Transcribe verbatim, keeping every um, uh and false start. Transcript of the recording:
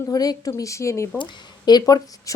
ধরে একটু মিশিয়ে নিব। এরপর।